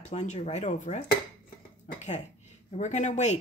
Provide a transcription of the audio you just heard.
Plunger right over it. Okay, and we're going to wait.